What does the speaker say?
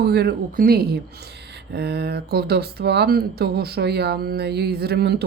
У книгі колдовства, того, що я її зремонтувала.